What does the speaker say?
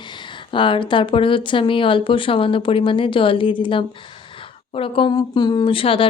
আর তারপরে হচ্ছে আমি অল্প সামান্য পরিমাণে জল দিয়ে দিলাম। ওরকম সাদা।